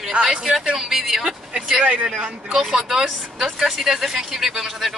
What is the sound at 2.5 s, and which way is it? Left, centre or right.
Speech, centre.